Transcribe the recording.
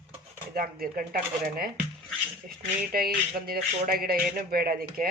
ಇದಾಗ್ದಿ ಗಂಟಾಗ್ದಿರಾನೆ ಎಷ್ಟು ನೀಟಾಗಿ ಇದು ಬಂದಿದೆ. ಸೋಡಾ ಗಿಡ ಏನೂ ಬೇಡ ಅದಕ್ಕೆ.